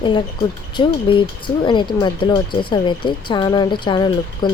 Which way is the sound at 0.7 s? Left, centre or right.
Centre.